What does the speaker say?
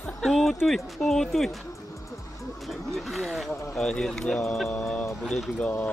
Oh tui, oh tui. Akhirnya boleh juga.